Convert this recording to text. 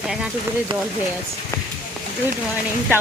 এক হাঁটু করে জল হয়ে আছে। Good morning.